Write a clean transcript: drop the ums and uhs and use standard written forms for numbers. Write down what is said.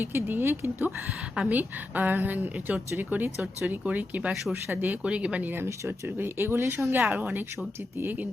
দিয়ে কিন্তু আমি চচ্চড়ি করি কিংবা সরষা দিয়ে করি কিংবা নিরামিষ চচ্চড়ি করি। এগুলির সঙ্গে আরও অনেক সবজি দিয়ে কিন্তু।